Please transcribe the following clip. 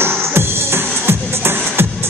(no speech)